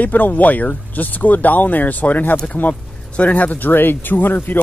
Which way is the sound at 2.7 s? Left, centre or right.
Left.